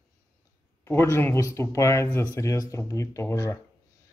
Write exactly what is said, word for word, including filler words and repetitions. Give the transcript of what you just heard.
Поджим выступает за срез трубы тоже.